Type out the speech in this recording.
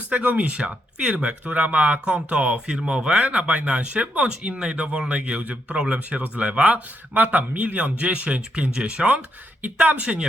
Tego misia. Firmę, która ma konto firmowe na Binance bądź innej dowolnej giełdzie, problem się rozlewa, ma tam milion, 10, 50 i tam się nie